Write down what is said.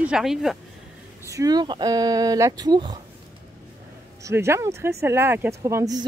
J'arrive sur la tour. Je vous l'ai déjà montré celle-là à 90